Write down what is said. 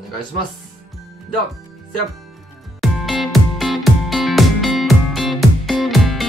お願いします。では、See ya!